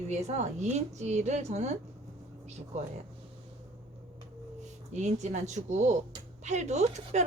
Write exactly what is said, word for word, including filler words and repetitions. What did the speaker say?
위해서 이 인치를 저는 줄 거예요. 이 인치만 주고 팔도 특별.